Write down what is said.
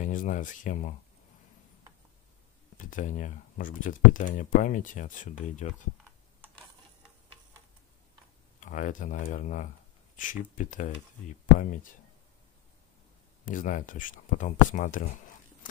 Я не знаю схему питания. Может быть, это питание памяти отсюда идет. А это, наверное, чип питает и память. Не знаю точно. Потом посмотрю.